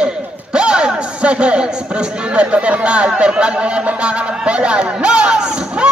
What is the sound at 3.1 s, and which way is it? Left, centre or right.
Speech, centre.